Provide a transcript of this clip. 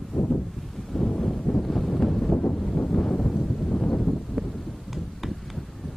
(no speech)